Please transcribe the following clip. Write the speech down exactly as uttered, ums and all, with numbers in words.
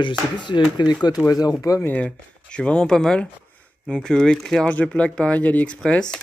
Je sais plus si j'avais pris des cotes au hasard ou pas, mais je suis vraiment pas mal. Donc euh, éclairage de plaque, pareil, AliExpress.